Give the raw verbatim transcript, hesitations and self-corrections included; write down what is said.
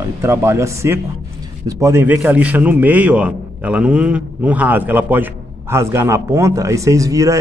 Trabalho a seco. Vocês podem ver que a lixa no meio, ó, ela não, não rasga. Ela pode rasgar na ponta, aí vocês viram.